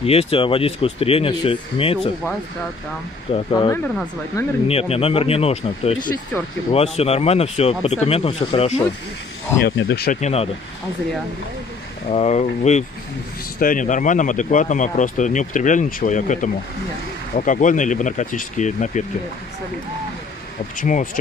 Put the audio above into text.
Есть водительское удостоверение, все имеется? Все у вас, да, там. Так, вам номер назвать? Номер не Нет, нет, номер не нужно. То есть шестерки у вас все нормально, все по документам, все хорошо. Нет, нет, дышать не надо. А зря. А вы в состоянии нормальном, адекватном, а просто не употребляли ничего, я к этому? Нет. Алкогольные либо наркотические напитки? Нет, абсолютно нет. А почему сейчас?